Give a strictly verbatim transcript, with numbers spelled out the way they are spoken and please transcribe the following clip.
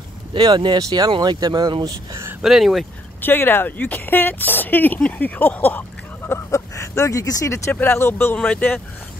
They are nasty. I don't like them animals. But anyway, check it out. You can't see New York. Look, you can see the tip of that little building right there.